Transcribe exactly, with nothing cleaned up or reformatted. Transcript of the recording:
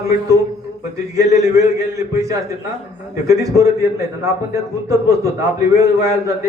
मिळतो, पण ती गेलेली वेळ, गेलेले पैसे असतात ना, ते कधीच परत येत नाहीत आणि आपण त्यात गुंतत बसतो, आपली वेळ वाया जाते.